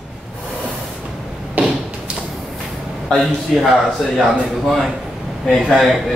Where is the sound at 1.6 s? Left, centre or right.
Right.